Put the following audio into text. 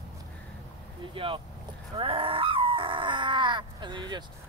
You go, and then you just.